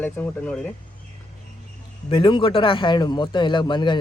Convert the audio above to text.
Collection ಕೊಟ್ಟ ನೋಡಿರಿ. Balloon ಕೊಟ್ಟಾರ, ಹ್ಯಾಂಡ್ ಮೊತ್ತ ಎಲ್ಲ ಬಂದ್.